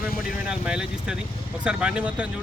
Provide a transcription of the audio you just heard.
23, 24 mileage ఇస్తుంది. ఒకసారి బండి మొత్తం.